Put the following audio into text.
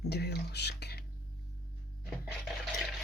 2 ложки.